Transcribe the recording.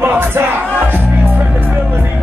Up top. Street credibility.